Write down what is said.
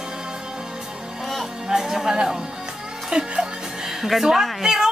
Radyo ka na, oh. Ang ganda nga eh.